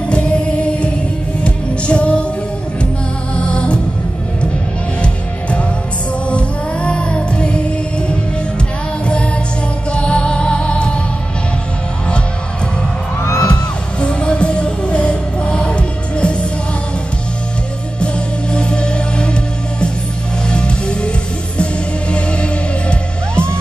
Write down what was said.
And you're mine. I'm so happy now that you're gone. Put my little red party dress on. Everybody knows that I'm a mess. Crazy.